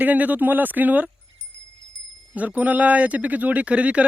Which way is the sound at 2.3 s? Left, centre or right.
Right.